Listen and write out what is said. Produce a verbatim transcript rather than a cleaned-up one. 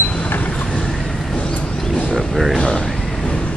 He's up very high.